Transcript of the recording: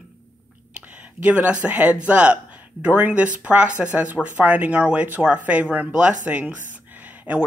Giving us a heads up during this process as we're finding our way to our favor and blessings, and we're